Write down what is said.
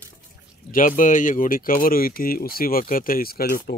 जब ये घोड़ी कवर हुई थी उसी वक्त इसका जो।